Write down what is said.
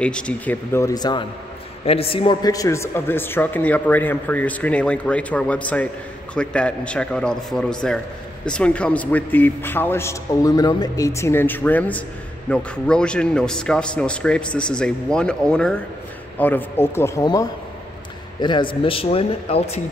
HD capabilities on. And to see more pictures of this truck in the upper right-hand part of your screen, a link right to our website. Click that and check out all the photos there. This one comes with the polished aluminum 18-inch rims. No corrosion, no scuffs, no scrapes. This is a one owner out of Oklahoma. It has Michelin LT.